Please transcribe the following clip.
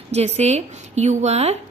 जैसे you are.